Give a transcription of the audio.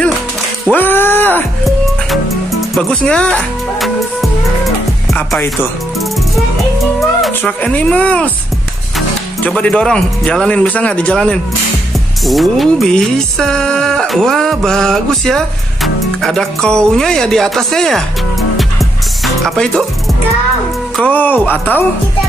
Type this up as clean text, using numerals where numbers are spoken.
Wah, bagus nggak? Apa itu? Truck Animals. Coba didorong, jalanin, bisa nggak dijalanin? Bisa. Wah, bagus ya. Ada cow-nya ya di atasnya ya. Apa itu? Cow. Cow atau? Kita